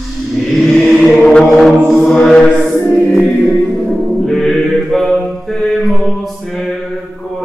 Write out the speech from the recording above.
Y con su espíritu. Levantemos el